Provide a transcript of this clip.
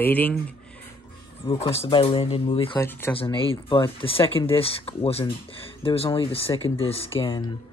Waiting, requested by Landon Movie Collector 2008, but the second disc wasn't, there was only the second disc, and